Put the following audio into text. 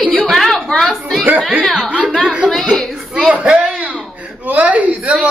You out, bro. Sit down. I'm not playing. Sit down. Wait.